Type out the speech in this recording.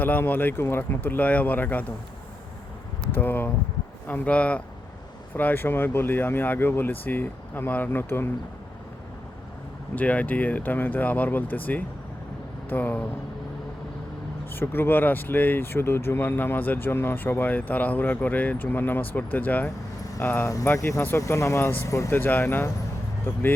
আসসালামু আলাইকুম রহমতুল্লাহ বারাকাত। তো আমরা প্রায় সময় বলি, আমি আগেও বলেছি, আমার নতুন যে আইডি এটা আমি আবার বলতেছি। তো শুক্রবার আসলেই শুধু জুমার নামাজের জন্য সবাই তাড়াহুড়া করে জুমার নামাজ পড়তে যায়, আর বাকি পাঁচ ওয়াক্ত নামাজ পড়তে যায় না। তো প্লিজ।